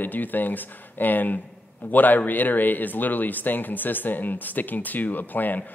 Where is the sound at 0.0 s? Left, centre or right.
Left.